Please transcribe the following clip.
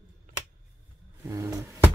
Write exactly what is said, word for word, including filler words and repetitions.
Uh,